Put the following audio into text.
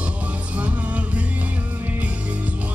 Oh, that's my real.